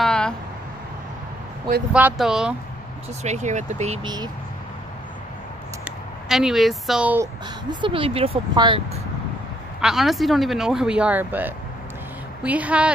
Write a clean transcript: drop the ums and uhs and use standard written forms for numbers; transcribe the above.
With Vato, just right here with the baby. Anyways, so this is a really beautiful park. I honestly don't even know where we are, but we had